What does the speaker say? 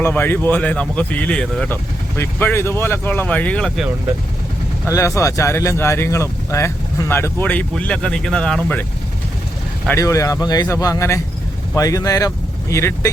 വഴി പോലെ നമുക്ക് ഫീൽ ചെയ്യുന്നു കേട്ടോ. അപ്പൊ ഇപ്പോഴും ഇതുപോലൊക്കെ ഉള്ള വഴികളൊക്കെ ഉണ്ട്. നല്ല രസമാണ്, ചരലും കാര്യങ്ങളും നടുക്കൂടെ ഈ പുല്ലൊക്കെ നിൽക്കുന്ന കാണുമ്പോഴേ അടിപൊളിയാണ്. അപ്പം ഗൈസ്, അപ്പം അങ്ങനെ വൈകുന്നേരം ഇരുട്ടി.